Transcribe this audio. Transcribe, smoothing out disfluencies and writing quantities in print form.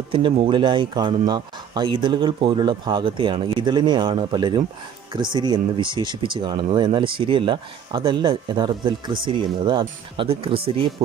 ത്തിന്റെ മുകളിലായി കാണുന്ന ആ ഇതളുകൾ പോലുള്ള ഭാഗത്തെയാണ്, ഇതളിനെയാണ് പലരും ക്രിസിരി എന്ന് വിശേഷിപ്പിച്ച് കാണുന്നത്. എന്നാൽ ശരിയല്ല, അതല്ല യഥാർത്ഥത്തിൽ ക്രിസിരി എന്നത്. അത് ക്രിസിരിയെ.